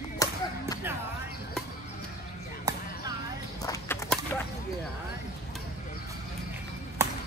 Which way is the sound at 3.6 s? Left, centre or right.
Centre.